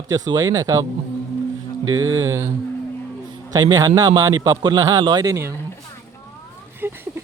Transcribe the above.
จะสวยนะครับ เด้อ ใครไม่หันหน้ามานี่ปรับคนละ500ได้เนี่ย